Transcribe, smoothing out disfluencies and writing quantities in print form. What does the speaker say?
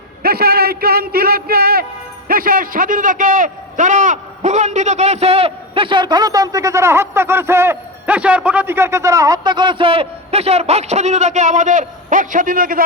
দেশের এই ক্রান্তি লগ্নে দেশের স্বাধীনতাকে যারা ভূখণ্ডিত করেছে, দেশের গণতন্ত্রকে যারা হত্যা করেছে, দেশের ভোটাধিকারকে যারা হত্যা করেছে, দেশের বাক স্বাধীনতাকে, আমাদের বাক স্বাধীনতাকে।